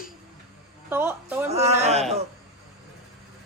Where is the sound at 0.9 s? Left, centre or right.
Centre.